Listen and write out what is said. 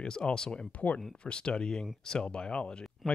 Is also important for studying cell biology.